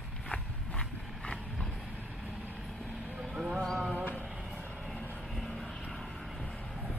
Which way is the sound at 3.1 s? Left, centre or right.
Centre.